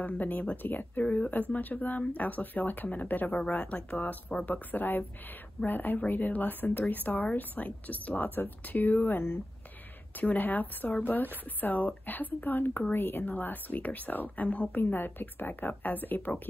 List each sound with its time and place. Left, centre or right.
0.0 s speech: left
10.2 s speech: left
14.8 s speech: left